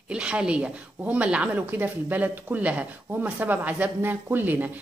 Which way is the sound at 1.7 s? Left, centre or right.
Right.